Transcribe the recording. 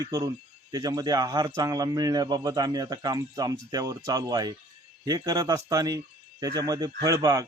करून त्याच्यामध्ये आहार चांगला मिळण्याबाबत आम्ही आता काम आमचं त्यावर चालू आहे. हे करत असताना त्याच्यामध्ये फळबाग.